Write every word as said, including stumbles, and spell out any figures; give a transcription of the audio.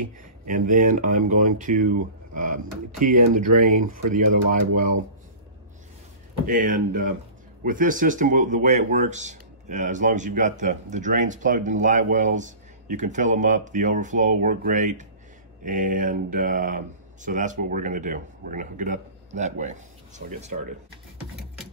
And then I'm going to um, tee in the drain for the other live well. And uh, with this system, the way it works, uh, as long as you've got the, the drains plugged in the live wells, you can fill them up. The overflow will work great. And uh, so that's what we're gonna do. We're gonna hook it up that way. So I'll get started.